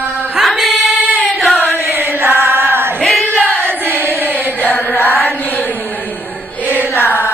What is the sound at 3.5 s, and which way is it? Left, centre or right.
Choir, right.